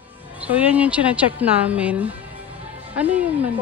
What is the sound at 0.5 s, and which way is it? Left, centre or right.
A woman's voice, centre.